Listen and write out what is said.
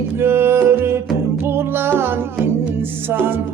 Görüp bulan insan.